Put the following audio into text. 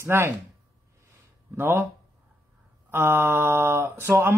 9. No? So ang